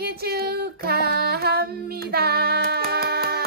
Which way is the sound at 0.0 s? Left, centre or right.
Right.